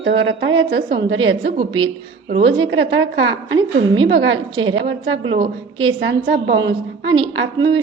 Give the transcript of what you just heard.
तर रताळ्याचं सौंदर्याचं गुपित. रोज एक रताळ खा आणि तुम्ही बघाल चेहऱ्यावरचा ग्लो, केसांचा बाउन्स आणि आत्मविश्वास.